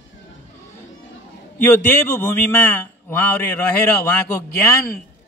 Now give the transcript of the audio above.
यो देवभूमिमा उहाँहरूले रहेर उहाँको ज्ञान।